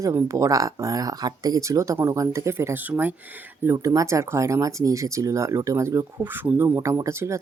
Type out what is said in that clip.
বর হাঁটতে গেছিলো, তখন ওখান থেকে ফেরার সময় লোটে মাছ আর খয়রা মাছ নিয়ে এসেছিলো। লোটে মাছগুলো খুব সুন্দর মোটা মোটা ছিল।